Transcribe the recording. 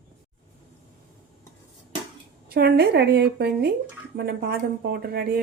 చూడండి, రెడీ అయిపోయింది మన బాదం పౌడర్ రెడీ.